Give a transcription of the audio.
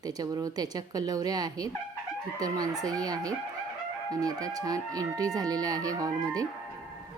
त्याच्याबरोबर त्याच्या कलवऱ्या आहेत, इतर माणसंही आहेत आणि आता छान एंट्री झालेल्या आहे हॉलमध्ये.